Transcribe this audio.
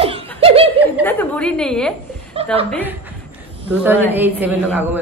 इतना तो बुरी नहीं है, तब भी। 2008-7 lok agom.